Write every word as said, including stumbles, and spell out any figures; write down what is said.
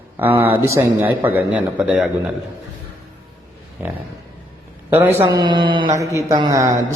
Ang uh, design niya ay paganyan, na pa-diagonal. Yan. Pero isang nakikitang uh,